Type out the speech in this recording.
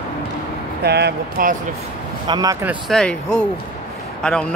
That were positive. I'm not going to say who. I don't know.